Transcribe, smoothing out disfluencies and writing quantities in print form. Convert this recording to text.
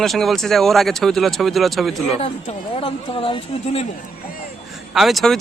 সঙ্গে বলছে যে ওর আগে ছবি তুলো, ছবি তুলো, ছবি তুলো। এটা মিথ্যা কথা, এটা মিথ্যা কথা, আমি ছবি তুলি না। আমি ছবি।